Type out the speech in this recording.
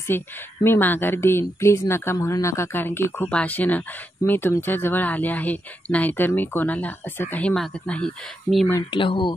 मी माघार देईन, प्लीज नका म्हणू नका, कारण की खूप आशेनं मी तुमच्याजवळ आले आहे, नाहीतर मी कोणाला असं काही मागत नाही. मी म्हटलं हो.